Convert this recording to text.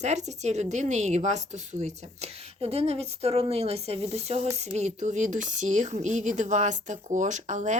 Серці цієї людини і вас стосується. Людина відсторонилася від усього світу, від усіх і від вас також, але.